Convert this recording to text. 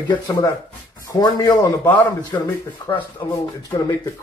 Get some of that cornmeal on the bottom. It's going to make the crust a little, it's going to make the